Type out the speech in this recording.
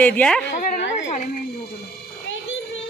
दे दिया।